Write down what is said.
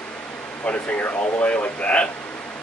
Pointer finger all the way like that.